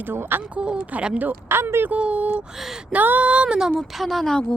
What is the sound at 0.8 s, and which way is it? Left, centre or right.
Speech, right.